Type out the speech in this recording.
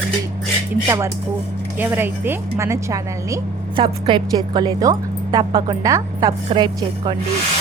ఇంతవరకు ఎవరైతే మన ఛానల్ని సబ్స్క్రైబ్ చేసుకోలేదో తప్పకుండా సబ్స్క్రైబ్ చేసుకోండి.